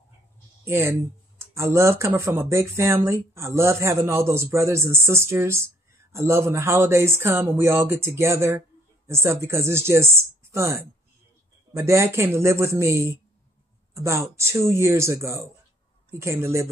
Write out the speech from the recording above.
And I love coming from a big family. I love having all those brothers and sisters. I love when the holidays come and we all get together and stuff because it's just fun. My dad came to live with me about 2 years ago. He came to live